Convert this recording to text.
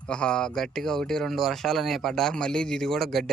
ఒక గట్టిగా 1-2 వర్షాలు అనేవి పడ్డాక మళ్ళీ ఇది కూడా గడ్డి.